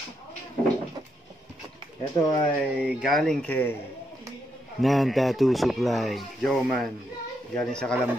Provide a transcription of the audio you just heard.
Ito ay galing kay Nan Tattoo Supply, Joman. Galing sa Calamba.